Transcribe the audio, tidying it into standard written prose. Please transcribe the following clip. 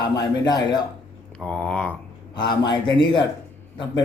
ใหม่ไม่ได้แล้ว อ๋อ ผ่าใหม่แต่นี้ก็ถ้าเป็น